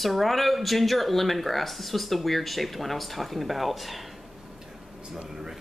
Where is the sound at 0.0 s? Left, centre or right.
Centre.